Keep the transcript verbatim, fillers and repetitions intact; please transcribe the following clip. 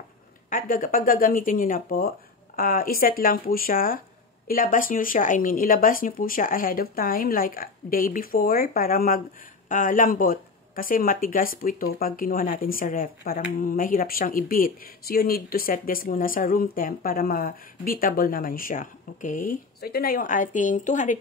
At gag- pag gagamitin nyo na po, uh, iset lang po siya. Ilabas nyo siya, I mean, ilabas nyo po siya ahead of time, like day before, para mag-lambot. Uh, Kasi matigas po ito pag kinuha natin sa ref. Parang mahirap siyang i-beat. So, you need to set this muna sa room temp para ma-beatable naman siya. Okay? So, ito na yung ating two hundred.